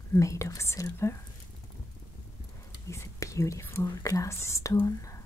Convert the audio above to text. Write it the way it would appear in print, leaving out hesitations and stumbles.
Made of silver with a beautiful glass stone.